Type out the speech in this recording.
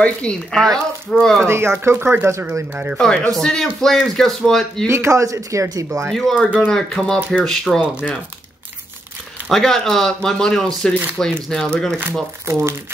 Striking out, bro. So the code card doesn't really matter. All right, Obsidian Flames, guess what? Because it's guaranteed black. You are going to come up here strong now. I got my money on Obsidian Flames now. They're going to come up on